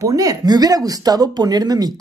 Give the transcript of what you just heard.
Poner. Me hubiera gustado ponerme mi